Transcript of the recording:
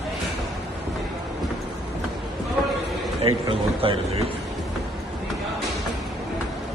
ಫ್ಲೈಟ್ಗಳಿಗೆ ಹೋಗ್ತಾ ಇದ್ದೀವಿ.